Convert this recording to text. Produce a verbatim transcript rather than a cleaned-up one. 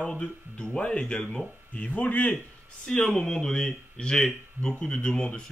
doit également évoluer. Si à un moment donné, j'ai beaucoup de demandes sur